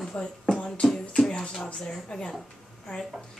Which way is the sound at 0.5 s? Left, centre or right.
Left.